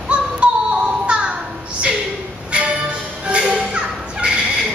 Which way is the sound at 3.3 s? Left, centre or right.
Right.